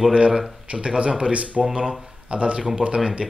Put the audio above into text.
Voler certe cose, ma poi rispondono ad altri comportamenti.